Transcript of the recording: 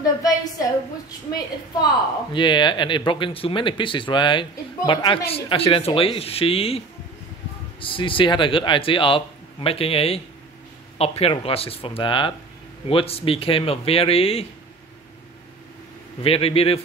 The vase which made it fall. Yeah, and it broke into many pieces, right? It broke But into many accidentally, pieces. She had a good idea of making a pair of glasses from that, which became a very, very beautiful.